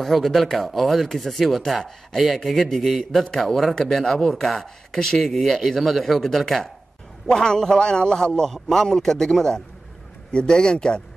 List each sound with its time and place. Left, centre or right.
0.0 s a man's voice: centre